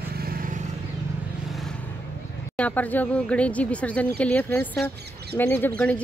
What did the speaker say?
यहाँ पर जब गणेश जी विसर्जन के लिए फ्रेंड्स, मैंने जब गणेश जी।